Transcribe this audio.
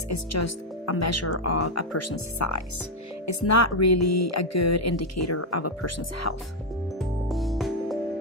It's just a measure of a person's size. It's not really a good indicator of a person's health.